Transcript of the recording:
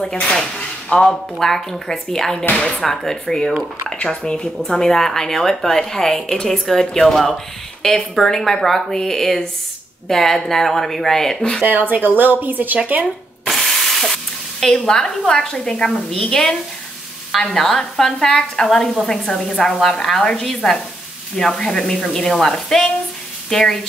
Like it's like all black and crispy. I know it's not good for you. Trust me, people tell me that. I know it, but hey, it tastes good, YOLO. If burning my broccoli is bad, then I don't want to be right. Then I'll take a little piece of chicken. A lot of people actually think I'm a vegan. I'm not, fun fact. A lot of people think so because I have a lot of allergies that, you know, prohibit me from eating a lot of things. Dairy,